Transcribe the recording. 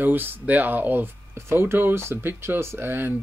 There are all photos and pictures, and